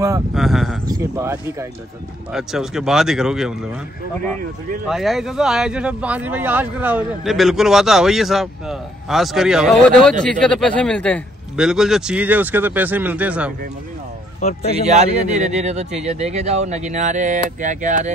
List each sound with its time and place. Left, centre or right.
0.3 s speech: centre
0.8 s speech: centre
4.8 s speech: centre
14.8 s speech: right